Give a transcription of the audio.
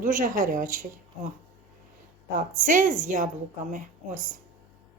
Дуже гарячий. О. Так, це з яблуками. Ось.